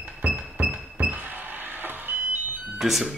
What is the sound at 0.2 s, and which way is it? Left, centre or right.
Music, right.